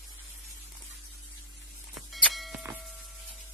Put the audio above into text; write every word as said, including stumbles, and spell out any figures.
(no speech)